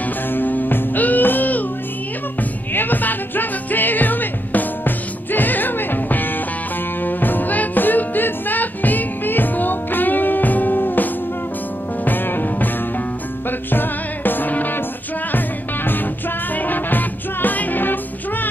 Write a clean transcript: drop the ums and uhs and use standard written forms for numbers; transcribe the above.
Ooh, everybody trying to tell me that you did not mean me no good. But I tried, I tried, I tried, I tried, I tried.